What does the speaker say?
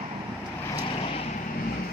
(no speech)